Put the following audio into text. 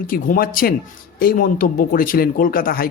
কি ঘুমাচ্ছেন? এই মন্তব্য করেছিলেন কলকাতা হাই।